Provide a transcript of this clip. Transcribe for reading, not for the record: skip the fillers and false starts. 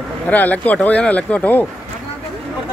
अरे अलग तो हटाओ यार, अलग तो हटाओ।